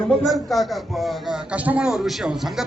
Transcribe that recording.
ரொம்ப பேருக்கு கஷ்டமான ஒரு விஷயம். சங்க.